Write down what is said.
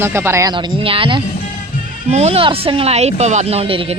എന്നൊക്കെ പറയാൻ തുടങ്ങി. ഞാൻ 3 വർഷങ്ങളായി ഇപ്പോൾ വന്നുകൊണ്ടിരിക്കുന്നു.